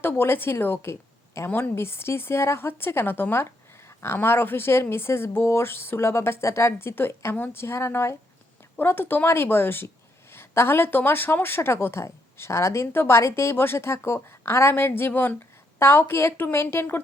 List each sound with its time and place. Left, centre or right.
0.0 s speech: left